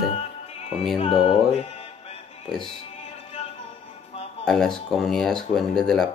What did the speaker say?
Comiendo hoy, pues, a las comunidades juveniles de la